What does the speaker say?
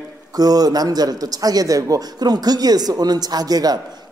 그 남자를 또 차게 되고, 그럼 거기에서 오는 자괴감.